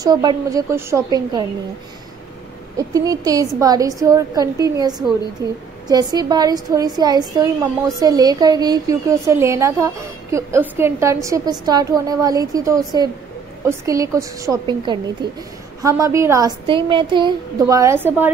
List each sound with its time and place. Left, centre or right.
0.0 s a woman's voice: centre
2.9 s a woman's voice: centre